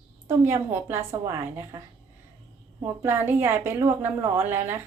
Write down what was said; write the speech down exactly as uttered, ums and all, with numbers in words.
ต้มยำหัวปลาสวายนะคะ หัวปลานี่ยายไปลวกน้ำร้อนแล้วนะคะ